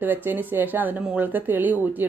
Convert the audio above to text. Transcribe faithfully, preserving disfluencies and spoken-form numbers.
വെച്ചതിന് ശേഷം അതിന്റെ മുകളിലത്തെ തെളി ഊറ്റി.